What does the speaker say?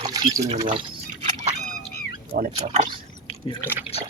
কি পরিমাণ মাছ, অনেক মাছ উঠছে।